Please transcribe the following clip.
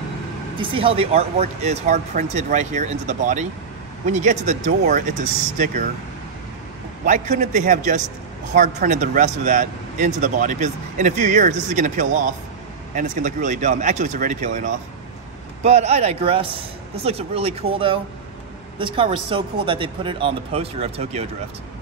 Do you see how the artwork is hard printed right here into the body? When you get to the door, it's a sticker. Why couldn't they have just hard printed the rest of that into the body? Because in a few years, this is gonna peel off and it's gonna look really dumb. Actually, it's already peeling off. But I digress. This looks really cool though. This car was so cool that they put it on the poster of Tokyo Drift.